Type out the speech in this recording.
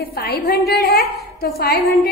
500 है तो 500।